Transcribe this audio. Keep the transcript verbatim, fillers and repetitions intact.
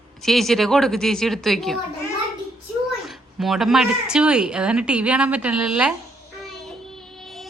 ചേച്ചിയുടെ കൊടുക്ക്, ചേച്ചി എടുത്തു വെക്കും. മോടം മടിച്ചു പോയി, അതാണ് ടി വി കാണാൻ പറ്റണില്ലല്ലേ.